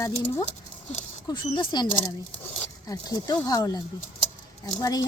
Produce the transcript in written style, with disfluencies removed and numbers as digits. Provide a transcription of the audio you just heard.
দিয়ে নেবো, খুব খুব সুন্দর সেন্ট বেরাবে আর খেতেও ভালো লাগবে। একবার এই।